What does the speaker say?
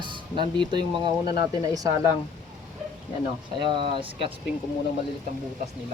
Nandito yung mga una natin na isalang. Yan o. Kaya scotch pin ko muna maliliit ang butas nila.